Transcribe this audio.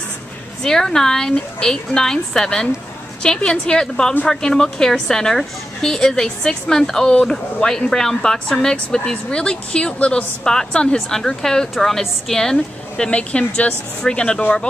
09897. Champion's here at the Baldwin Park Animal Care Center. He is a 6-month-old white and brown boxer mix with these really cute little spots on his undercoat or on his skin that make him just freaking adorable.